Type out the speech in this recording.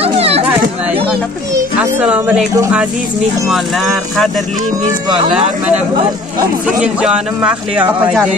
Assalomu alaykum, aziz mehmonlar, qadrli mezbonlar. Mana bugun singiljonim Mahliyo.